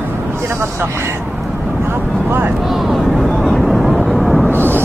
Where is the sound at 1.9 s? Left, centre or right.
Right.